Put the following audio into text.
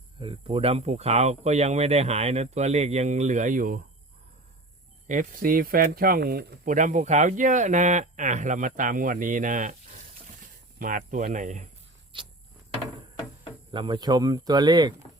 ปู่ดำปู่ขาวก็ยังไม่ได้หายนะ ตัวเลขยังเหลืออยู่ FC แฟนช่องปู่ดำปู่ขาวเยอะนะ อ่ะ เรามาตามงวดนี้นะ มาตัวไหน เรามาชมตัวเลข